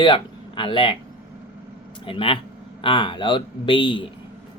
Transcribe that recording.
ลือกอันแรก เห็นไหมแล้ว B